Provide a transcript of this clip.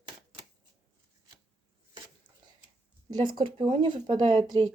Для скорпіонів випадає трійка.